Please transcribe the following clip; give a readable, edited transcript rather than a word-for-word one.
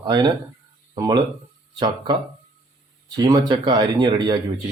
അതിന് നമ്മൾ ചീമച്ചക്ക അരിഞ്ഞ് റെഡിയാക്കി.